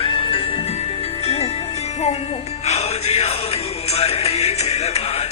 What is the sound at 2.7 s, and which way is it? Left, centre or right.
Music, left.